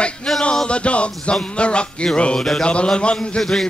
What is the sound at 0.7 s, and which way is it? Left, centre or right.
Music, left.